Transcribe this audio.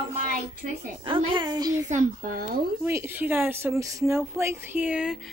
My treasure. Okay. You might see some bows. Wait, she got some snowflakes here.